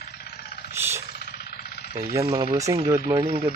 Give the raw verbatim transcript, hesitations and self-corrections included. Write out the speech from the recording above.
Shh. Ayan mga bossing, good morning, good.